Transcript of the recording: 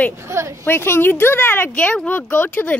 Wait, can you do that again? We'll go to the